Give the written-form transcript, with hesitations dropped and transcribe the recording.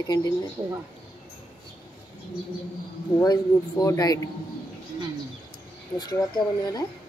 Canteen में poha. Poha is good for diet. उसके बाद क्या बनने वाला है?